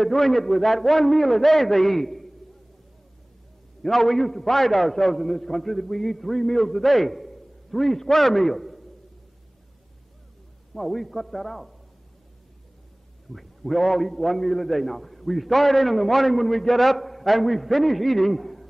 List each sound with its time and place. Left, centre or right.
0.0 s a man's voice: centre
3.8 s a man's voice: centre
10.7 s a man's voice: centre
13.3 s a man's voice: centre